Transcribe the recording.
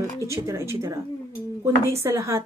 Etc. etc. Kundi sa lahat.